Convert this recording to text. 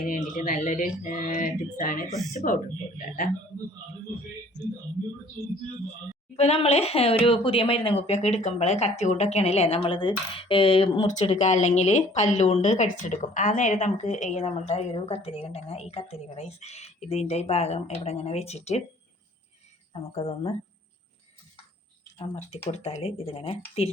അതിന് വേണ്ടിയിട്ട് നല്ലൊരു ടിപ്സാണ്. കുറച്ച് പൗഡർ ഇട്ട് കൊടുക്കാം കേട്ടോ. ഇപ്പോൾ നമ്മൾ ഒരു പുതിയ മരുന്ന് കുപ്പിയൊക്കെ എടുക്കുമ്പോൾ കത്തി കൊണ്ടൊക്കെയാണ് അല്ലേ നമ്മളിത് മുറിച്ചെടുക്കുക, അല്ലെങ്കിൽ പല്ലുകൊണ്ട് കടിച്ചെടുക്കും. ആ നേരം നമുക്ക് ഈ നമ്മളുടെ ഒരു കത്തിരിക ഉണ്ടെങ്കിൽ ഈ കത്തിരികയുടെ ഇതിന്റെ ഈ ഭാഗം ഇവിടെ ഇങ്ങനെ വെച്ചിട്ട് നമുക്കതൊന്ന് അമർത്തി കൊടുത്താൽ ഇതിങ്ങനെ.